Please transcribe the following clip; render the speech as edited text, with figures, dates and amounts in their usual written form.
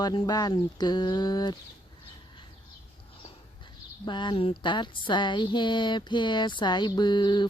บ้านเกิด บ้านตัดสายแฮแพสายบือ